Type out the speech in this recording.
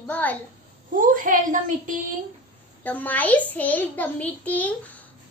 Who held the meeting? The mice held the meeting.